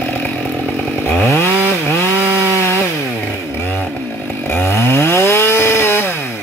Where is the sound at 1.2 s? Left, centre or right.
Left.